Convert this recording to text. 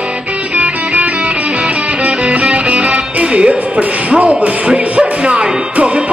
Idiots patrol the streets at night, causing